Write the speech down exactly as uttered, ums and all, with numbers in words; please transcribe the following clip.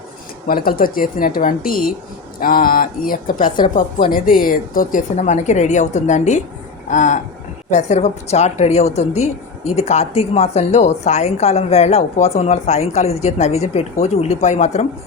మొలకలతో చేసినటువంటి ఈ యొక్క పెసరపప్పు అనేది తో చేసిన మనకి రెడీ అవుతుందండి. పెసరపప్పు చాట్ రెడీ అవుతుంది. ఇది కార్తీక మాసంలో సాయంకాలం వేళ ఉపవాసం ఉన్న వాళ్ళు సాయంకాలం ఇది చేసి నైవేద్యం పెట్టుకోవచ్చు. ఉల్లిపాయ మాత్రం.